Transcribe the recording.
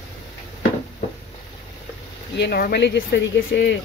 ये नॉर्मली जिस तरीके से।